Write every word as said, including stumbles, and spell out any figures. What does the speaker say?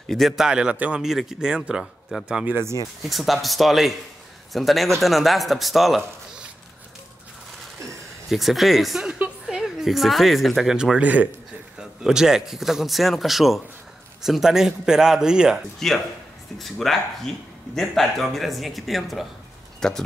E detalhe, ela tem uma mira aqui dentro, ó. Tem, tem uma mirazinha. O que que você tá pistola aí? Você não tá nem aguentando andar, você tá pistola? O que que você fez? Não sei, O que que você fez que ele tá querendo te morder? Ô Jack, o que que tá acontecendo, cachorro? Você não tá nem recuperado aí, ó. Aqui, ó. Você tem que segurar aqui. E detalhe, tem uma mirazinha aqui dentro, ó. Tá tudo